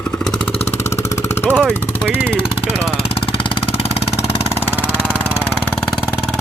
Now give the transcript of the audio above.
เฮ้ยฟรี